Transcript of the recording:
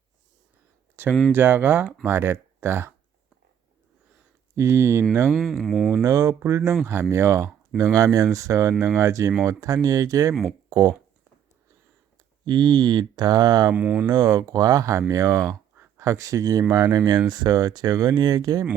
정자가 말했다. 이능 문어 불능하며 능하면서 능하지 못한 이에게 묻고, 이다 문어 과하며 학식이 많으면서 적은 이에게.